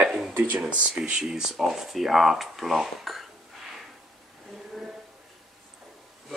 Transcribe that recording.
Indigenous species of the art block.